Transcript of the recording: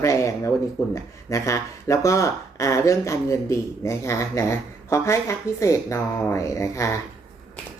แรงนะวันนี้คุณนะคะ แล้วก็เรื่องการเงินดีนะคะนะขอไพ่ทักพิเศษหน่อยนะคะ